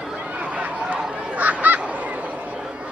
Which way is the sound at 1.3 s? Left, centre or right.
Right.